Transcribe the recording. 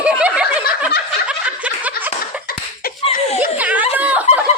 কালো।